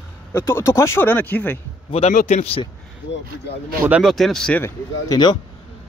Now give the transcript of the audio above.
Eu tô quase chorando aqui, velho. Vou dar meu tênis pra você. Obrigado, irmão. Vou dar meu tênis pra você, velho. Entendeu?